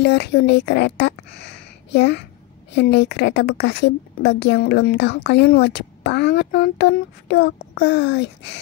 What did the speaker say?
Hyundai Creta ya, Hyundai Creta Bekasi. Bagi yang belum tahu, kalian wajib banget nonton video aku guys.